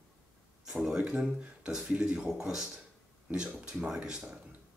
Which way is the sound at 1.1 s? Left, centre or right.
Centre.